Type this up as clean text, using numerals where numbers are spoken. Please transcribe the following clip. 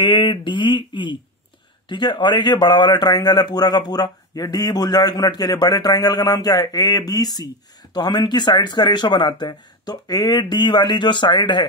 ADE, ठीक है। और एक ये बड़ा वाला ट्राइंगल है पूरा का पूरा, ये DE भूल जाओ एक मिनट के लिए, बड़े ट्राइंगल का नाम क्या है, ABC। तो हम इनकी साइड्स का रेशो बनाते हैं, तो AD वाली जो साइड है।